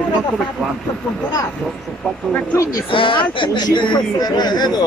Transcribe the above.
Tutto il Ponte. Ma quindi sono altri 5 6 metri.